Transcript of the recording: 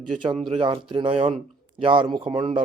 চন্দ্র যার ত্রিনয়ন, যার মুখমণ্ডল।